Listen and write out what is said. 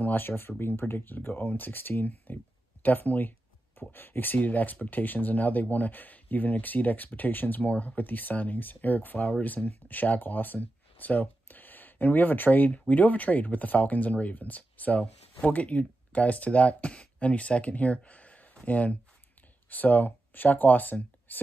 Last year after being predicted to go 0-16. They definitely exceeded expectations, and now they want to even exceed expectations more with these signings, Ereck Flowers and Shaq Lawson. So, and we have a trade. We do have a trade with the Falcons and Ravens. So we'll get you guys to that any second here. And so Shaq Lawson,